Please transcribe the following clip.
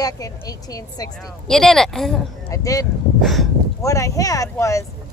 Back in 1860. You didn't. I didn't. What I had was